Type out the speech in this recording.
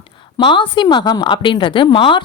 மாசி மகம் அப்படின்றது மார்ச்